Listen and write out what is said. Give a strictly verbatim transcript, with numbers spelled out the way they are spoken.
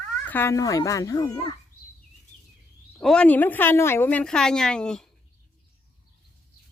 คาหน่อยบ้านเฮาบ่โอ้อันนี้มันคาหน่อยว่าแม่นคาใหญ่